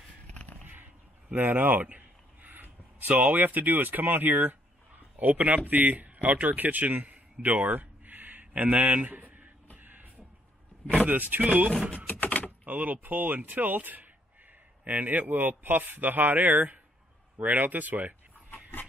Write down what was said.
That out. So all we have to do is come out here, open up the outdoor kitchen door, and then give this tube a little pull and tilt, and it will puff the hot air right out this way.